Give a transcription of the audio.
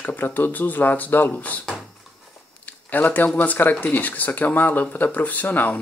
Para todos os lados da luz. Ela tem algumas características. Isso aqui é uma lâmpada profissional,